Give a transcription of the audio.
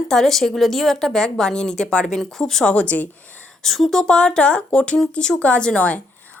তাহলে সেগুলো দিয়েও একটা ব্যাগ বানিয়ে নিতে পারবেন খুব সহজেই। সুতো পাওয়াটা কঠিন কিছু কাজ নয়।